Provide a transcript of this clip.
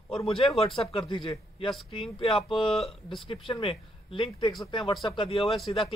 और मुझे व्हाट्सएप कर दीजिए, या स्क्रीन पे आप डिस्क्रिप्शन में लिंक देख सकते हैं व्हाट्सएप का दिया हुआ है, सीधा।